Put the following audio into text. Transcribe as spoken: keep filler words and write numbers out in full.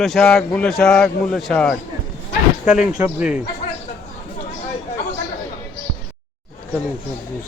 শাক, মূলো শাক, মূলো শাক, শীতকালীন সবজি, শীতকালীন সবজি।